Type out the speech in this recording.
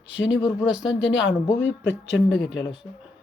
ज्यांनी भरपूर असतं आणि ज्यांनी अनुभवही प्रचंड घेतलेला असतो.